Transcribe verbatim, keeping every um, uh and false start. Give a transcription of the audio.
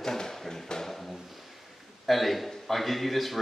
Don't have to go any further. And then, Ellie, I give you this.